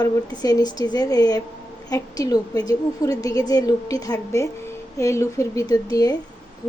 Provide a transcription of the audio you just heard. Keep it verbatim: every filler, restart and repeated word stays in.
পরবর্তী চেন স্টিচের এই একটি লুপ, এই যে উপরের দিকে যে লুপটি থাকবে এই লুপের ভিতর দিয়ে।